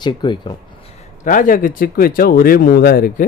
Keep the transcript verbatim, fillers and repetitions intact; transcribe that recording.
Check வைக்கிறோம். ராஜாவுக்கு check வச்சா ஒரே மூவ் தான் இருக்குது.